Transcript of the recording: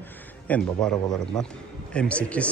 En baba arabalarından M8.